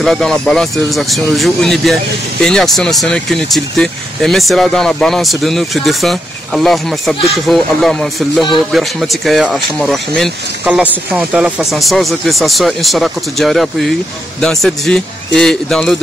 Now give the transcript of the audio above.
Cela dans la balance de vos actions le jour où ni bien et ni action ne sont qu'une utilité. Et mets cela dans la balance de notre défunt. Allahumma thabbithu, Allahumma ighfir lahu, bi rahmatika ya arhamar rahimin. Qu'Allah subhanahu wa ta'ala fasse en sorte que ça soit une sadaqat jariya pour lui dans cette vie et dans l'au.